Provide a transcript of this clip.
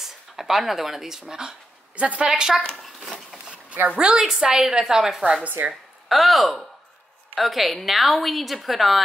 I bought another one of these from my, is that the FedEx truck? I got really excited. I thought my frog was here. Oh, okay. Now we need to put on